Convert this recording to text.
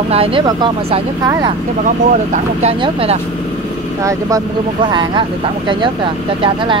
Này nếu bà con mà xài nhớt Thái nè, khi bà con mua được tặng một chai nhớt này nè. Rồi cho bên cửa hàng á được tặng một chai nhớt nè, cho cha Thái Lan.